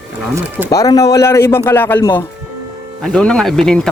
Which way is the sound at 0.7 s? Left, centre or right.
Left.